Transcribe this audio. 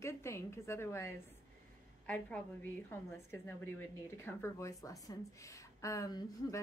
Good thing, because otherwise I'd probably be homeless because nobody would need to come for voice lessons. But